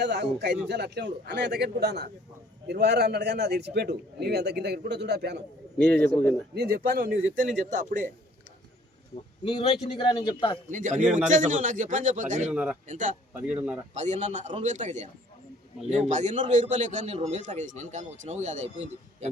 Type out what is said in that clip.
ఒక 5 నిమిషాలు అట్లే ఉండు అన్న. ఎంత కట్టుకుంటానా? 26 అన్నాడు కానీ అది ఇడిచిపెట్టు. నీవు ఎంత కింద కట్టుకుంటా చూడా ప్యాను. నీవే చెప్పు కింద. నేను చెప్పాను, నువ్వు చెప్తే నేను చెప్తా అప్పుడే. నీ 20 కిందికి రా, నేను చెప్తా. నేను నువ్వు వచ్చేది నువ్వు నాకు చెప్పాను చెప్పాను కానీ. 17.5. ఎంత? 17.5. 15.5, 2000 తగ్గ చేయాలి. మళ్ళీ నువ్వు 15 1000 రూపాయలు కానీ నేను 2000 తగ్గ చేసిన. కానీ వచ్చినావు, అది అయిపోయింది.